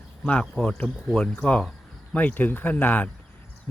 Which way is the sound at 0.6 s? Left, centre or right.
Centre.